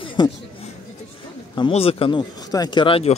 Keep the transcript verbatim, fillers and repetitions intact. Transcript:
А музика, ну, хто яке радіо.